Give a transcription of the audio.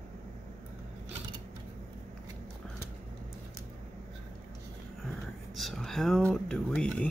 Alright, so how do we